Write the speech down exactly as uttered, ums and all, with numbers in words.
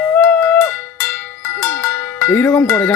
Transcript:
এইরকম করে।